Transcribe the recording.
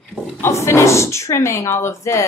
I'll finish trimming all of this.